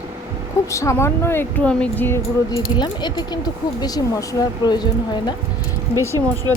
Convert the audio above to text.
খুব সামান্য একটু আমি জিরে গুঁড়ো দিয়ে দিলাম। এতে কিন্তু খুব বেশি মশলার প্রয়োজন হয় না, বেশি মশলা।